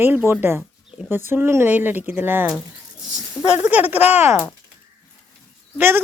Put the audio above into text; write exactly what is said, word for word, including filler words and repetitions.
வெயில் போட்ட இப்போ சுள்ளுன்னு வெயில் அடிக்குதுல்ல. இப்போ எதுக்கு எடுக்கிறா? இப்போ எதுக்கு?